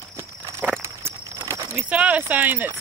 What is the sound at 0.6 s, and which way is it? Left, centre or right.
Clip-clop, right.